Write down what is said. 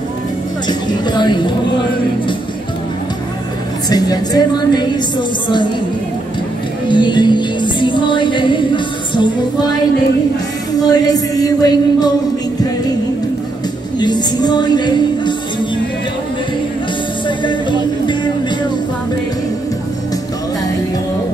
如對空虛，情人這晚你屬誰？仍然是愛你，從無怪你，愛你是永無年期。仍是愛你，仍然有你，世界變了乏味。但我。